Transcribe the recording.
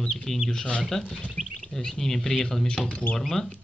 Вот такие индюшата. С ними приехал мешок корма.